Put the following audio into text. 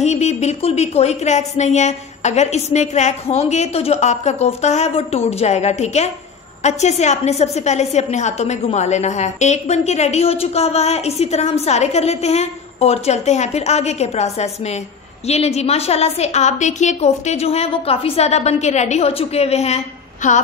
कहीं भी बिल्कुल भी कोई क्रैक्स नहीं है। अगर इसमें क्रैक होंगे तो जो आपका कोफ्ता है वो टूट जाएगा, ठीक है। अच्छे से आपने सबसे पहले इसे अपने हाथों में घुमा लेना है। एक बन के रेडी हो चुका हुआ है। इसी तरह हम सारे कर लेते हैं और चलते हैं फिर आगे के प्रोसेस में। ये लें जी, माशाल्लाह से आप देखिए कोफ्ते जो हैं वो काफी ज्यादा बन के रेडी हो चुके हुए हैं। हाफ।